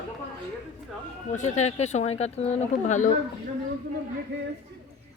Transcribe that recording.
বসে থাকে সময় কাটানোর জন্য খুব ভালো।